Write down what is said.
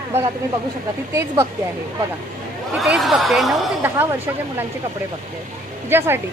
बघा, तुम्ही बघू शकता, ती तेच बघते आहे. बघा, ती तेच बघते. 9 ते 10 वर्षाच्या मुलांचे कपडे बघते तुझ्यासाठी.